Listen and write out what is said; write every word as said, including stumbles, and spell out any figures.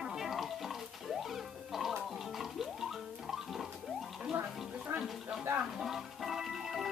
Just run. Just run. Don't die.